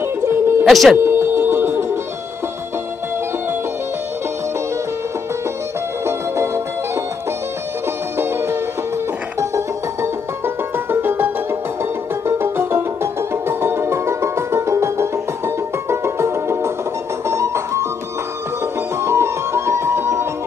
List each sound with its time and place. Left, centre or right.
0.2 s music: right
0.7 s speech: centre
0.9 s music: right
6.0 s music: right
8.2 s music: right
10.4 s music: right
18.9 s music: right